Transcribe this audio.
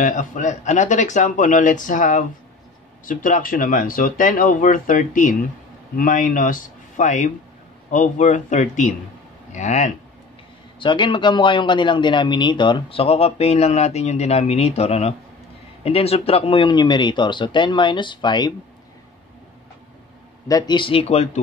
Another example, no, let's have subtraction naman. So, 10 over 13 minus 5 over 13. Yan. So, again, magkamukha yung kanilang denominator. So, kokopyahin lang natin yung denominator, ano? And then, subtract mo yung numerator. So, 10 minus 5, that is equal to